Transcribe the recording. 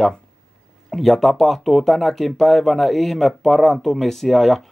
Ja tapahtuu tänäkin päivänä ihmeparantumisia ja